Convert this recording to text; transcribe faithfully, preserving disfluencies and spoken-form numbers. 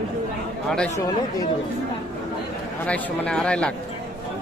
আড়াইশো হলে দিয়ে দেবেন। আড়াইশো মানে আড়াই লাখ।